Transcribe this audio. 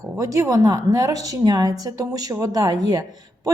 У воді вона не розчиняється, тому що вода є